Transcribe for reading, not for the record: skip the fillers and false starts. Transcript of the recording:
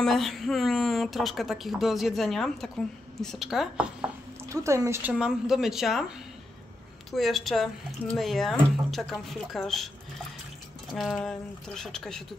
Mamy troszkę takich do zjedzenia, taką miseczkę. Tutaj jeszcze mam do mycia. Tu jeszcze myję. Czekam chwilkę, aż troszeczkę się tutaj.